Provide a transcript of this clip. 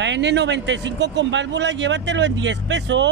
N95 con válvula, llévatelo en 10 pesos.